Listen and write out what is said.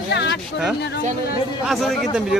হ্যাঁ? আছে দেখি।